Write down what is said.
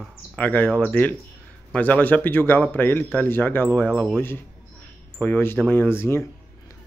A gaiola dele. Mas ela já pediu gala pra ele, tá? Ele já galou ela hoje. Foi hoje de manhãzinha.